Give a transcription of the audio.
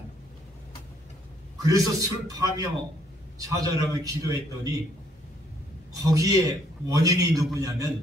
그래서 슬퍼하며 좌절하며 기도했더니 거기에 원인이 누구냐면.